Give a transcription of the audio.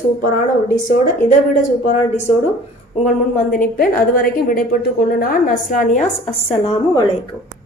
சூப்பரான ஒரு டிஷ்ஷோடு, இதை விட சூப்பரான டிஷ்ஷோடு உங்கள் முன் வந்து நிற்பேன். அது வரைக்கும் விடைபெற்று கொண்டு நான் நஸ்லானியாஸ். அஸ்ஸலாமு அலைக்கும்.